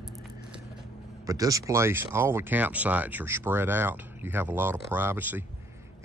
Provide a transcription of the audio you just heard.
But this place, all the campsites are spread out. You have a lot of privacy.